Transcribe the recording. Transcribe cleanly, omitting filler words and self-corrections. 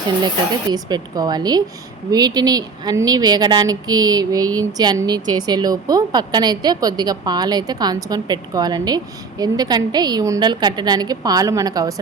అయితే తీసి పెట్టుకోవాలి. వీటిని అన్నీ వేగడానికి వేయించి అన్నీ చేసేలోపు పక్కనైతే కొద్దిగా పాలు అయితే కాంచుకొని పెట్టుకోవాలండి. ఎందుకంటే ఈ ఉండలు కట్టడానికి పాలు మనకు అవసరం.